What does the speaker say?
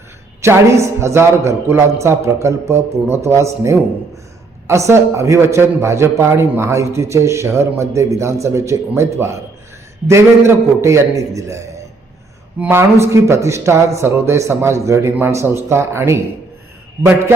40,000 घरकुलांचा प्रकल्प पूर्णत्वास नेऊ, असं अभिवचन भाजपा आणि महायुतीचे शहर मध्य विधानसभेचे उमेदवार देवेंद्र कोठे यांनी दिलं आहे. माणुसकी प्रतिष्ठान, सर्वोदय समाज गृहनिर्माण संस्था आणि भटक्या.